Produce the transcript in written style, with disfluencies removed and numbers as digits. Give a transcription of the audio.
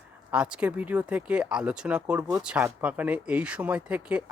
আজকের ভিডিও থেকে আলোচনা করব ছাদ বাগানে এই সময় থেকে।